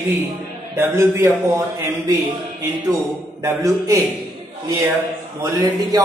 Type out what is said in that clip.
B WB upon MB into WA। Clear? Molality क्या?